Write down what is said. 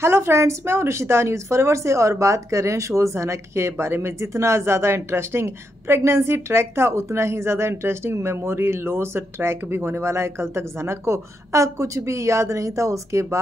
Hello friends, मैं हूं Rishita news forever से और बात कर रहे हैं शो झनक के बारे में। जितना ज़्यादा interesting pregnancy track था उतना ही ज़्यादा interesting memory loss track भी होने वाला है। कल तक झनक को कुछ भी याद नहीं था, उसके बाद।